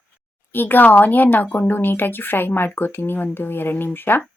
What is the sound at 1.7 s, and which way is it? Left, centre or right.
Speech, left.